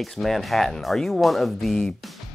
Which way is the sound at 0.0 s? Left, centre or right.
Centre.